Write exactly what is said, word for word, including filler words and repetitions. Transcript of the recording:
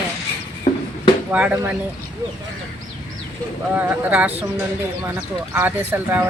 వాడమని ఆ, రాష్ట్రం నుండి మనకు ఆదేశాలు రావడం.